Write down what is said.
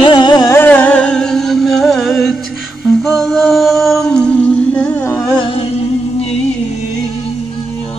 Balam nenni.